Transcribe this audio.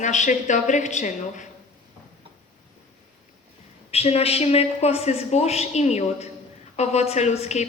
Naszych dobrych czynów. Przynosimy kłosy zbóż i miód, owoce ludzkiej.